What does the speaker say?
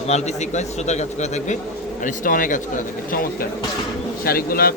Multi sequence সুতার কাজ করা থাকবে আর স্টোনের কাজ করা থাকবে। চমৎকার শাড়িগুলা।